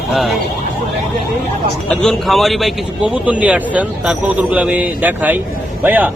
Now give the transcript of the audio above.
হ্যাঁ, একজন খামারি ভাই কিছু কবুতর নিয়ে আসছেন, তার কবুতরগুলো আমি দেখাই। ভাইয়া।